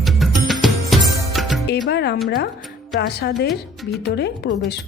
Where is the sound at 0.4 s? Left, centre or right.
Centre.